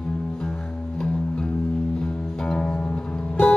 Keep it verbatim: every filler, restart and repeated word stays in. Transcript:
(no speech)